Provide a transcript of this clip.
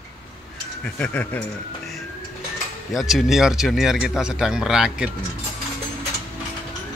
Ya, junior-junior kita sedang merakit nih.